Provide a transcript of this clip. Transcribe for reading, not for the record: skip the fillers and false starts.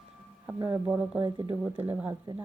আপনারা বড় কড়াইতে ডুবো তেলে ভাজবেন।